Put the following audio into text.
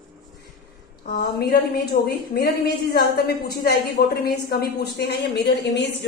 Mirror image हो गई। Mirror image ही ज्यादातर में पूछी जाएगी, वाटर इमेज कम ही पूछते हैं। ये मिरर इमेज जो